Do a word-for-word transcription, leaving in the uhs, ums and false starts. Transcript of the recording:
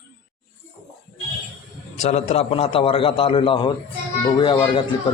चला तर आपण आता वर्गात आलेलो आहोत. बघूया वर्गातली.